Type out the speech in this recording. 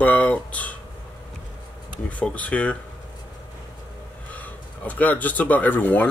About, let me focus here. I've got just about every one.